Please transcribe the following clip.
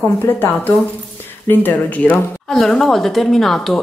Completato l'intero giro. Allora, una volta terminato